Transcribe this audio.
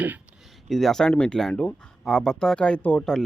ఇది assignment land. ఆ బత్తాకాయ తోట.